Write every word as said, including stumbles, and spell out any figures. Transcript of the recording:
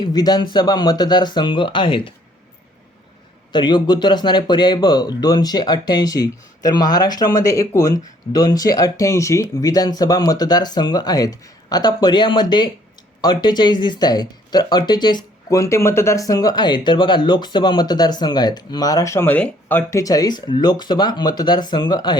विधानसभा मतदारसंघ आहेत? तर योग्य उत्तर असणारे पर्याय ब, दोनशे अठ्ठ्याऐंशी. तर महाराष्ट्रामध्ये एकूण दोनशे अठ्ठ्याऐंशी विधानसभा मतदारसंघ आहेत. आता पर्यायामध्ये अठ्ठेचाळीस दिसत आहे, तर अठ्ठेचाळीस कोणते मतदारसंघ आहेत? तर बघा, लोकसभा मतदारसंघ आहेत. महाराष्ट्रामध्ये अठ्ठेचाळीस लोकसभा मतदारसंघ आहेत.